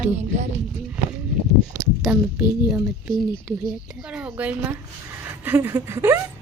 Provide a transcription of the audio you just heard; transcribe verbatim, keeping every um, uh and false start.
તમે પી લ્યો, અમે પી લીધું હે. કરો ગઈમાં.